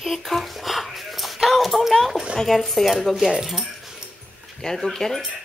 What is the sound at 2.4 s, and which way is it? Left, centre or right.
Speech, centre.